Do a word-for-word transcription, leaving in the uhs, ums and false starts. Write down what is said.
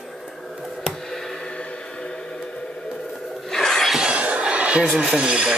Here's Infinity Blade.